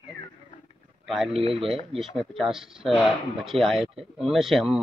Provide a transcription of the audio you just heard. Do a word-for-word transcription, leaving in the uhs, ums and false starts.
Trial लिए गए, जिसमें पचास बच्चे आए थे। उनमें से हम।